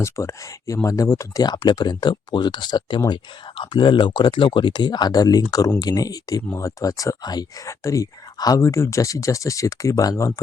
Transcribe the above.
Transfer या माध्यमातून ते आपल्यापर्यंत पोहोचत असतात. त्यामुळे आपल्याला लवकरात लवकर इथे आधार लिंक करून घेणे इथे महत्त्वाचं आहे. तरी हा व्हिडिओ जास्तीत जास्त शेतकरी बांधवांपर्यंत.